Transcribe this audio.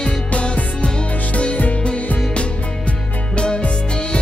Послушным быть. Прости.